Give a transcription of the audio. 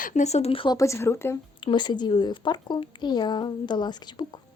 У нас один хлопець в групі. Ми сиділи в парку, і я дала скетчбук.